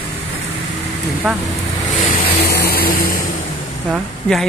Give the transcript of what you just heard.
เห็นปะ นะใหญ่